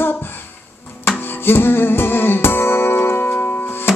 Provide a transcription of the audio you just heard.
Up, yeah.